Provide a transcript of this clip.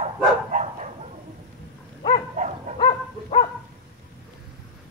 (no speech)